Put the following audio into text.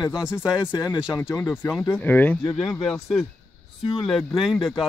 Si ça c'est un échantillon de fiente, oui. Je viens verser sur les grains de